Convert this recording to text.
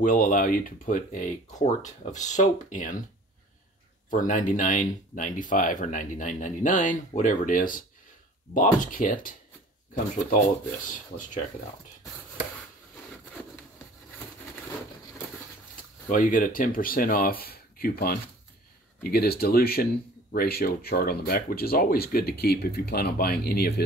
Will allow you to put a quart of soap in for $99.95 or $99.99, whatever it is. Bob's kit comes with all of this. Let's check it out. Well, you get a 10% off coupon. You get his dilution ratio chart on the back, which is always good to keep if you plan on buying any of his.